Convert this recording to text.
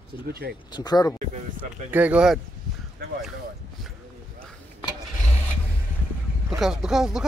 It's in good shape. It's incredible. Okay, go ahead. Давай, давай. Look how.